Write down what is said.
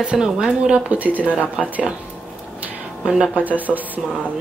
So now, why would I put it in another pot here? When the pot is so small.